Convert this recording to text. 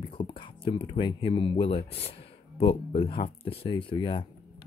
Club captain between him and Willie, but we'll have to see. So yeah.